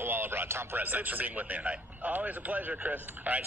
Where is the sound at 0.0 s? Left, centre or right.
Right.